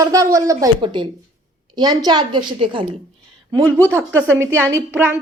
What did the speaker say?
सरदार वल्लभभाई पटेल यांच्या अध्यक्षतेखाली मूलभूत हक्क समिती आणि प्रांत.